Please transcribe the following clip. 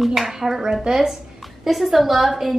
I haven't read this. This is the Love in